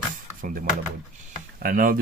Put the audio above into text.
From the motherboard. And now.